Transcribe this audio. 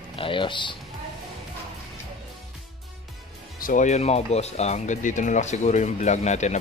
Ayos. So ayun mga boss, hanggang dito na lang siguro yung vlog natin.